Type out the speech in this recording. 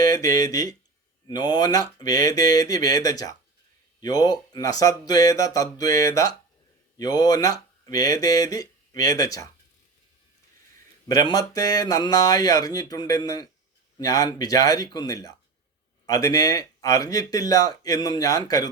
വേദേതി Nona വേദേതി വേദച യോ നസദ്വേദ തദ്വേദ യോ ന വേദേതി വേദച. ബ്രഹ്മത്തെ നന്നായി അറിഞ്ഞിട്ടുണ്ടെന്ന് ഞാൻ വിചാരിക്കുന്നില്ല, അതിനെ അറിഞ്ഞിട്ടില്ല എന്നും ഞാൻ കരുതുന്നില്ല.